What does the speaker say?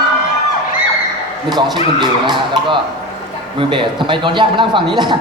มือกลองชื่อคุณดิวนะฮะแล้วก็ มือเบสทำไมโดนแยกมานั่งฝั่งนี้ล่ะ?